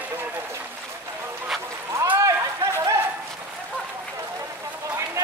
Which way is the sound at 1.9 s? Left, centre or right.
Right.